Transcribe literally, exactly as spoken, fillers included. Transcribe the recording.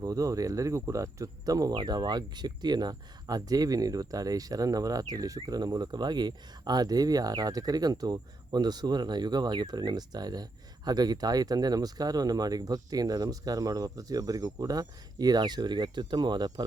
ಅವರೆಲ್ಲರಿಗೂ ಕೂಡ ಅತ್ಯುತ್ತಮವಾದ ವಾಗ್ಶಕ್ತಿಯನ್ನು ಆ ದೇವಿ ನೀಡುತ್ತಾರೆ. ಈ ಶರನ್ನವರಾತ್ರಿಯಲ್ಲಿ ಶುಕ್ರನ ಮೂಲಕವಾಗಿ ಆ ದೇವಿಯ ಆರಾಧಕರಿಗಂತೂ ಒಂದು ಸುವರ್ಣ ಯುಗವಾಗಿ ಪರಿಣಮಿಸ್ತಾ ಇದೆ. ಹಾಗಾಗಿ ತಾಯಿ ತಂದೆ ನಮಸ್ಕಾರವನ್ನು ಮಾಡಿ ಭಕ್ತಿಯಿಂದ ನಮಸ್ಕಾರ ಮಾಡುವ ಪ್ರತಿಯೊಬ್ಬರಿಗೂ ಕೂಡ ಈ ರಾಶಿಯವರಿಗೆ ಅತ್ಯುತ್ತಮವಾದ ಫಲ.